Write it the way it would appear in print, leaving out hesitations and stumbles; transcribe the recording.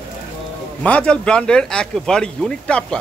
মাহাজাল ব্র্যান্ডের একেবারে ইউনিক টাপটা।